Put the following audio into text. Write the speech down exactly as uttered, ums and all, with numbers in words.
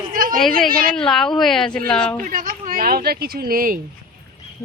এই যে এখানে লাউ হয়ে আছে, লাউ। লাউটা কিছু নেই।